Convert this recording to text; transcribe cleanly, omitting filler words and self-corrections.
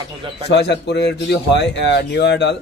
6-7 পরের যদি হয় নিউ অ্যাডাল।